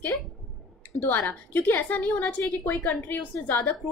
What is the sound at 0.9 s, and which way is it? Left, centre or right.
A woman's voice, left.